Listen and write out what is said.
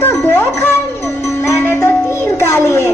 तो दो खा लिए। मैंने तो तीन खा लिए।